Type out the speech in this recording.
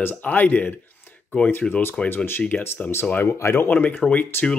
as I did going through those coins when she gets them. So I don't want to make her wait too